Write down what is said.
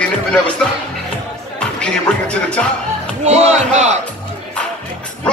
You never, never stop. Can you bring it to the top? One hop.